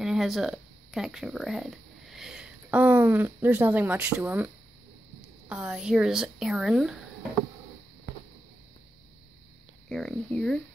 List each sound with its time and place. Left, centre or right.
0.0 s speech: centre
5.5 s speech: centre
9.8 s speech: centre